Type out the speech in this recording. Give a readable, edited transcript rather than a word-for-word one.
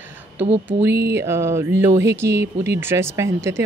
तो वो पूरी लोहे की पूरी ड्रेस पहनते थे।